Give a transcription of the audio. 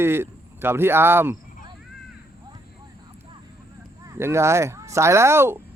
กลับที่อาร์ม ยังไงสายแล้ว